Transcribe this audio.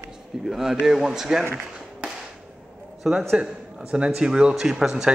Just to give you an idea once again. So that's it. That's an NTRealty presentation.